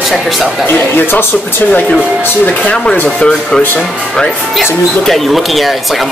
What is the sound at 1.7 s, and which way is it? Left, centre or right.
Speech, left.